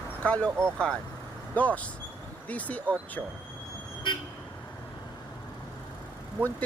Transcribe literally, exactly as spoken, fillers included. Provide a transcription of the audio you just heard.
Caloocan, dos, eighteen. Munti.